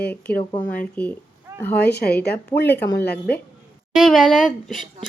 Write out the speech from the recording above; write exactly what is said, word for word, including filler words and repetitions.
কীরকম আর কি হয় শাড়িটা, পরলে কেমন লাগবে। এই বেলা।